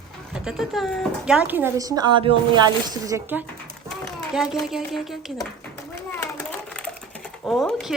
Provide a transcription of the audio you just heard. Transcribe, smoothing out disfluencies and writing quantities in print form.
Ta ta ta ta. Gel kenara, şimdi abi onu yerleştirecek, gel. Gel gel gel gel gel kenara. Bu ne? O.